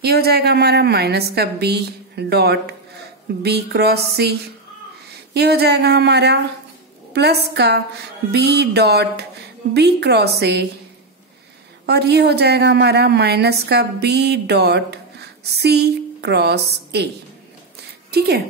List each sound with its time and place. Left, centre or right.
0.0 s a woman's voice: right
11.8 s a woman's voice: right
18.1 s a woman's voice: right